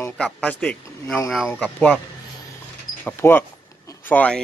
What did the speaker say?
กับพลาสติกเงาเงากับพวก ฟอยล์